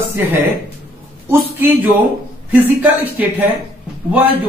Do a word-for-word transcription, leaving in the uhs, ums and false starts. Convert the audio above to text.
है उसकी जो फिजिकल स्टेट है वह जो।